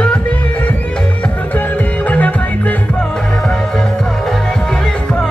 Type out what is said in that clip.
So tell me what they're fighting for. What they killing for.